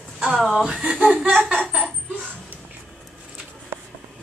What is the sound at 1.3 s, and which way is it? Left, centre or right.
Laughter, centre.